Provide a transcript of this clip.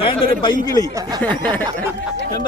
ഒരു പൈങ്കിളി.